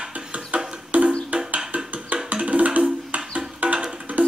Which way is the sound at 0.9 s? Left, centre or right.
Right.